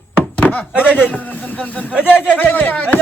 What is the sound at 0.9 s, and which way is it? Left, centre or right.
A man's voice, left.